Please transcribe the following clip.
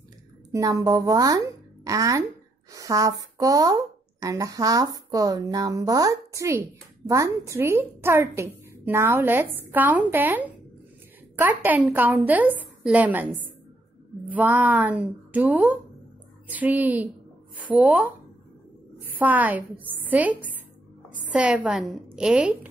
Number 1 and half curve and half curve number 3. 1, 3, 30. Now let's count and cut and count these lemons. 1, 2, 3, 4, 5, 6, 7, 8.